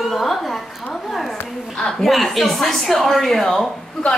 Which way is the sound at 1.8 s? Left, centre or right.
Centre.